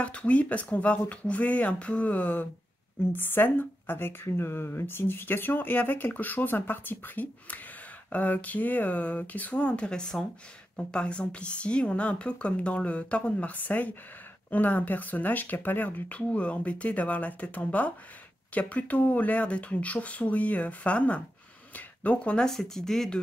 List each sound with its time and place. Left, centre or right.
0.0 s a woman's voice: centre